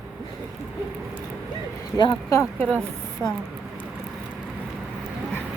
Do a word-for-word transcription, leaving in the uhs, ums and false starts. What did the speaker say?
Яка краса.